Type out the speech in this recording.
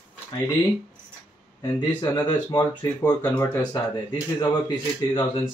ID, and this another small 3-4 converters are there. This is our PC3000.